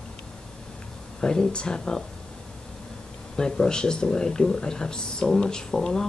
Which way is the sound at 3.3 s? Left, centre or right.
Centre.